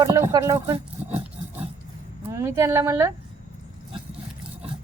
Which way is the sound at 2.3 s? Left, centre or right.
Centre.